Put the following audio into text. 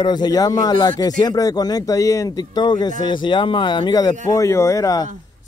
Pero se llama la que siempre se conecta ahí en TikTok, que se llama Amiga de Pollo, era.